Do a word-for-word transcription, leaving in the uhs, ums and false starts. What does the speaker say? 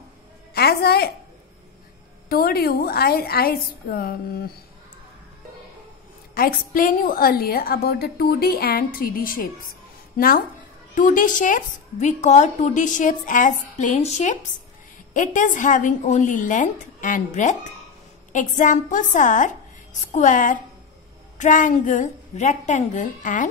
As I told you, I, I, um, I explained you earlier about the two D and three D shapes. Now two D shapes, we call two D shapes as plane shapes. It is having only length and breadth. Examples are square, triangle, rectangle and